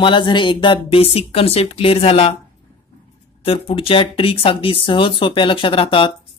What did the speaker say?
मला जर एकदा basic concept clear झाला तर पुढच्या ट्रिक्स अगदी सहज सोप्या लक्षात राहतात.